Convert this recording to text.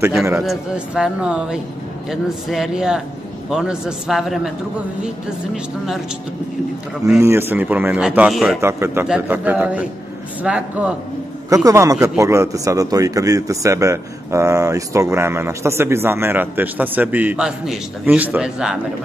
Te generacije. Tako da to je stvarno jedna serija, ono za sva vreme. Drugo, vi vidite da se ništa naročito nije ni promenilo. Nije se ni promenilo, tako je, tako je, tako je, tako je, tako je. Svako. Kako je vama kad pogledate sada to i kad vidite sebe iz tog vremena? Šta sebi zamerate, šta sebi... Pa ništa više ne zameram.